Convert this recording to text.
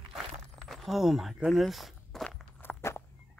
Oh my goodness.